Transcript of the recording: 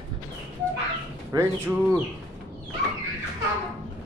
रेन्चु।